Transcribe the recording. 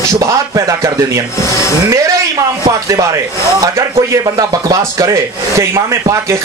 शुबहात पैदा कर देंदियां। मेरे इमाम पाक दे बारे अगर कोई ये बंदा बकवास करे कि इमाम पाक।